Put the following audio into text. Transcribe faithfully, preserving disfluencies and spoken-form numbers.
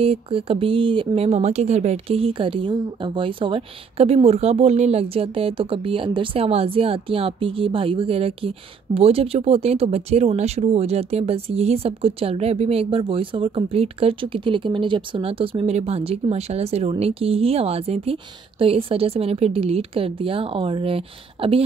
कभी मैं मम्मा के घर बैठ के ही कर रही हूँ वॉइस ओवर, कभी मुर्गा बोलने लग जाता है तो कभी अंदर से आवाज़ें आती हैं आपी की, भाई वगैरह की, वो जब चुप होते हैं तो बच्चे रोना शुरू हो जाते हैं। बस यही सब कुछ चल रहा है। अभी मैं एक बार voice over complete कर चुकी थी, लेकिन मैंने जब सुना तो उसमें मेरे भांजे की माशाल्लाह से रोने की ही आवाज़ें थी, तो इस वजह से मैंने फिर डिलीट कर दिया। और अभी।